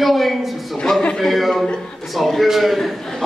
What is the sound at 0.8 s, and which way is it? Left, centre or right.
Speech, centre.